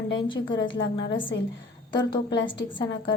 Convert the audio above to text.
भांड्यांची गरज लागणार असेल तर तो प्लास्टिकचा नकार.